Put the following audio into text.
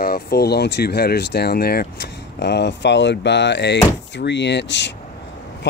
Full long tube headers down there, followed by a 3-inch.